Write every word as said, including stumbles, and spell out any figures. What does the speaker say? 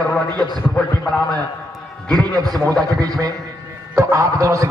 रोलाडी FC football team बनाम green FC Mahuda के बीच में। तो आप दोनों से।